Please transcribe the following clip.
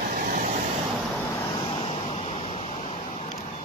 (no speech)